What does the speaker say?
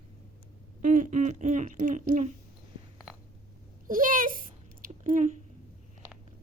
Yes.